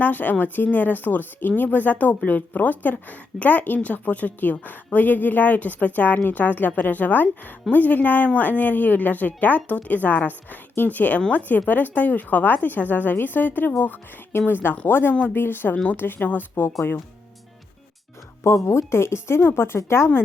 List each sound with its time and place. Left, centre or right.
0.0 s a woman's voice: left
15.1 s speech: left
15.4 s a woman's voice: left
18.4 s a woman's voice: left